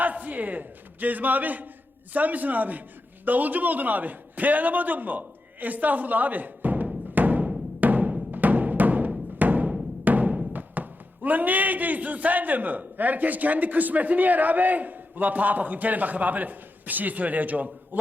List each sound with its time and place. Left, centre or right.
0.0 s a man's voice: right
7.1 s music: right
10.5 s speech: right